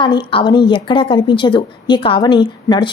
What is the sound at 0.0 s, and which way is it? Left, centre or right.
A woman's voice, centre.